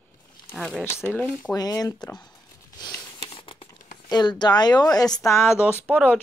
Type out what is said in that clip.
A ver si lo encuentro. El dial está a 2 por 8.